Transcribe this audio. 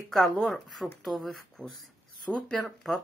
Колор фруктовый вкус. Супер.